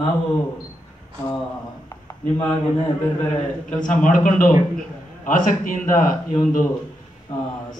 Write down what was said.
ನಾವು ನಿಮ್ಮ ಹಾಗೇನೆ ಬೇರೆ ಬೇರೆ ಕೆಲಸ ಮಾಡಿಕೊಂಡು ಆಸಕ್ತಿಯಿಂದ ಈ ಒಂದು.